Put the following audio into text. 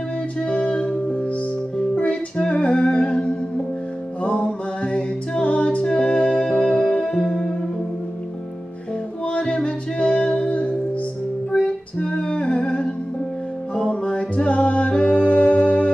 Images return, oh my daughter? What images return, oh my daughter?